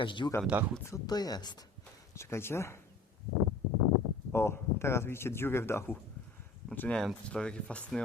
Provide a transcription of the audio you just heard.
Jakaś dziura w dachu, co to jest? Czekajcie. O, teraz widzicie dziurę w dachu. Znaczy nie wiem, to jest takie fascynujące.